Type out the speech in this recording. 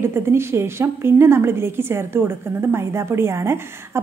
എടുത്തതിന് ശേഷം പിന്നെ നമ്മളിതിലേക്ക് ചേർത്ത് കൊടുക്കുന്നത് മൈദാപ്പൊടിയാണ്.